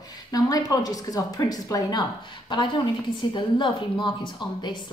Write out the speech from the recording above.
Now, my apologies because our printer's playing up, but I don't know if you can see the lovely markings on this.